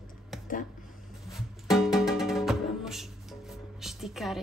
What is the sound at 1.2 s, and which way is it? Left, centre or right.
Music, centre.